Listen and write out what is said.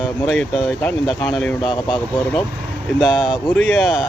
முறையிட்டதை தான் இந்த காணொலியூடாக பார்க்க போகிறோம். இந்த உரிய